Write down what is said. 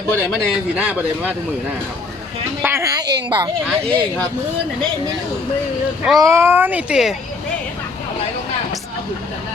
บ่ได้มาแน่สีหน้าบ่ได้มาทุกมือหน้าครับ ปลาหาเองบ่ หาเองครับ มือน่ะเด้มือมือ โอ้นี่ติ ไหลลงหน้าเอาขึ้นมาจากหน้า